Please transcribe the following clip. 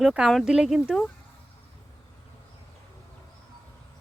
কামড় দিলে কিন্তু।